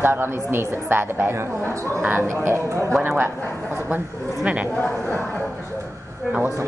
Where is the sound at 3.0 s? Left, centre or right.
Right.